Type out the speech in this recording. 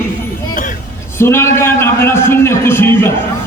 চুনারুঘাট আপনারা শুনলে খুশি হইবা।